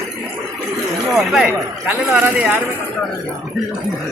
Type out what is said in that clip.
கல்லுல வராது, யாருமே கல்லுல வராது.